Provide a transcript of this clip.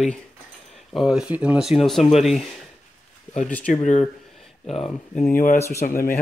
Unless you know somebody, a distributor in the US or something that may